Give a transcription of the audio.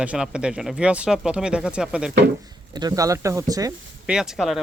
Collection আপনাদের জন্য। ভিউয়ার্সরা, প্রথমে দেখাচ্ছি আপনাদেরকে, এটার কালারটা হচ্ছে পেঁয়াজ কালারের।